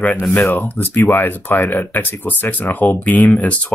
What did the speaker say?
Right in the middle, this BY is applied at x equals 6, and our whole beam is